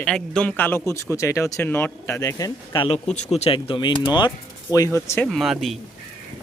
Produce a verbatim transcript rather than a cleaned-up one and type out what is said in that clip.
একদম কালো কুচকুচে, এটা হচ্ছে নটটা, দেখেন কালো কুচকুচে একদম, এই নর, ওই হচ্ছে মাদি।